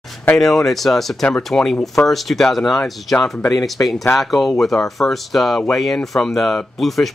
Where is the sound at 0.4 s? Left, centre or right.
Centre.